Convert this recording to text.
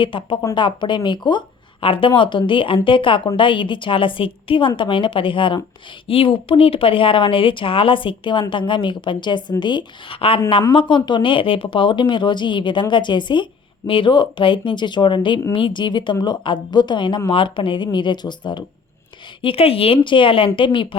తప్పకుండా అప్పుడే మీకు అర్థమవుతుంది. అంతేకాకుండా ఇది చాలా శక్తివంతమైన పరిహారం. ఈ ఉప్పు నీటి పరిహారం అనేది చాలా శక్తివంతంగా మీకు పనిచేస్తుంది. ఆ నమ్మకంతోనే రేపు పౌర్ణమి రోజు ఈ విధంగా చేసి మీరు ప్రయత్నించి చూడండి. మీ జీవితంలో అద్భుతమైన మార్పు అనేది మీరే చూస్తారు. ఇక ఏం చేయాలంటే మీ